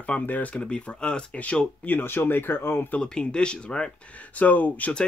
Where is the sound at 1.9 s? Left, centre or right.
Left.